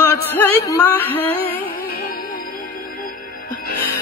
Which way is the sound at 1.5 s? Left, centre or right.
Left.